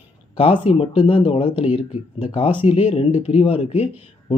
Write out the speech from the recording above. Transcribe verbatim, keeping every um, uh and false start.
காசி மட்டும்தான் இந்த உலகத்தில் இருக்குது. இந்த காசிலே ரெண்டு பிரிவாக இருக்குது.